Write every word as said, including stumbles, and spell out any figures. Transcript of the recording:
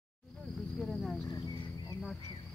Rüzgar enerjisi. Onlar çok.